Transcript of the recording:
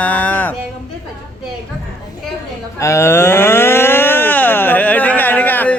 ก แดงเราไม่ได้ใส่ชุดแดงก็แก้มแดงแล้ว เออ นี่ไงนี่ไง